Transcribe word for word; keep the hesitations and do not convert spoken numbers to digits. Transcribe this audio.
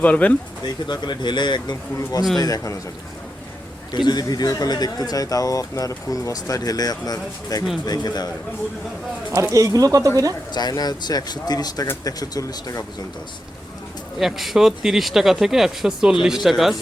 পারবেন। দেখে দরকার হলে ঢেলে একদম ফুল বস্তায় দেখানো যাবে। কেউ যদি ভিডিও কলে দেখতে চায় তাও আপনার ফুল বস্তা ঢেলে আপনার দেখে দেখে দেওয়া যাবে। আর এইগুলো কত করে? চায়না হচ্ছে একশো তিরিশ টাকা থেকে একশো চল্লিশ টাকা পর্যন্ত আছে। একশো তিরিশ টাকা থেকে একশো চল্লিশ টাকা।